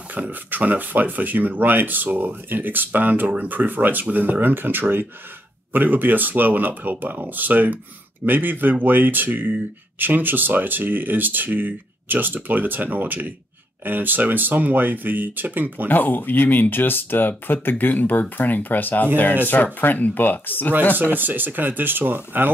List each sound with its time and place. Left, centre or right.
0.1 s speech: right
15.9 s speech: left
20.9 s speech: right